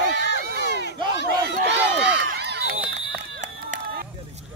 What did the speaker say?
Go, go, go, go!